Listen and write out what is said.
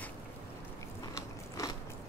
(no speech)